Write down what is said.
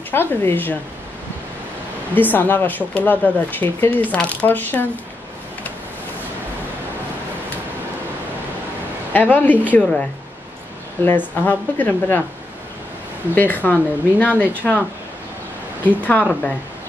Ça dibêjin. Dîsa nava şokolada da çêkirî zaf xweş in. Eva lîkyor e. Lez aha bigirim bira bê xanê mînanê ça gîtar be.